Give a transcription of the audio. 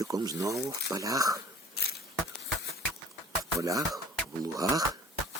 Знову в полях. В полях, в лугах.